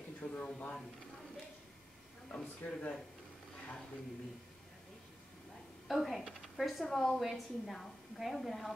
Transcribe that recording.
Control their own body. I'm scared of that happening to me. Okay, first of all, we're a team now. Okay, I'm gonna help.